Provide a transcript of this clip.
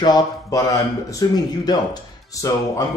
Shop, but I'm assuming you don't. So I'm